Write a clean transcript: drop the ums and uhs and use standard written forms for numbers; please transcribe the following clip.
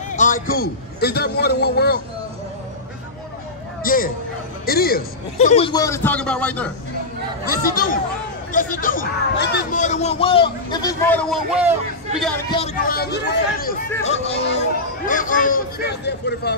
All right, cool. Is there more than one world? Yeah, it is. So which world is talking about right there? Yes, he do. Yes, he do. If it's more than one world, if it's more than one world, we gotta categorize which world it is. Uh-oh. Uh-oh. Give me Isaiah 45.